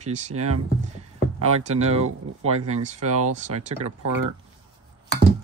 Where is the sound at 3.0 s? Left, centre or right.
Right.